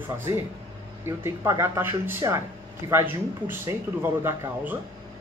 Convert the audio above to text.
Fazer, eu tenho que pagar a taxa judiciária, que vai de 1% do valor da causa.